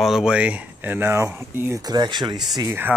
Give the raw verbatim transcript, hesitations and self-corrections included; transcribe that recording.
All the way, and now you could actually see how.